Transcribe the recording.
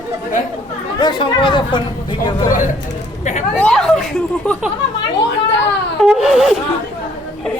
শঙ্কবাজে phone.